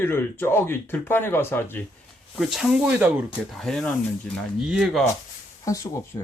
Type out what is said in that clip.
를 저기 들판에 가서 하지 그 창고에다 그렇게 다 해놨는지 난 이해가 할 수가 없어요.